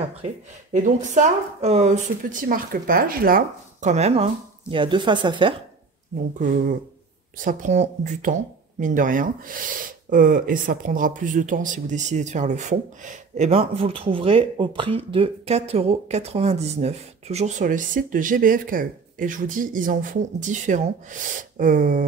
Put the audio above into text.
Après. Et donc ça, ce petit marque-page là, quand même, hein, il y a deux faces à faire. Donc ça prend du temps, mine de rien. Et ça prendra plus de temps si vous décidez de faire le fond. Et ben, vous le trouverez au prix de 4,99 €, toujours sur le site de GBFKE. Et je vous dis, ils en font différents.